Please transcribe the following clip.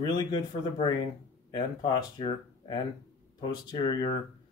Really good for the brain and posture and posterior.